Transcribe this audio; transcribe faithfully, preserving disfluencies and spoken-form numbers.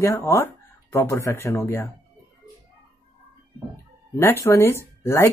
गया और proper fraction हो गया। Next one is like.